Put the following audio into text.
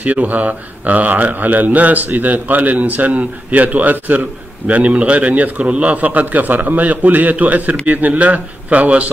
تأثيرها على الناس. إذا قال الإنسان هي تؤثر يعني من غير أن يذكر الله فقد كفر، أما يقول هي تؤثر بإذن الله فهو.